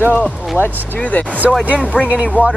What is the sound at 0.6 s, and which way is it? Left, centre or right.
Speech, right.